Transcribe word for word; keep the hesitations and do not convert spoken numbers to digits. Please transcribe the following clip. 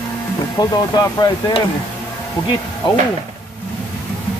We'll pull those off right there. And we'll get, oh.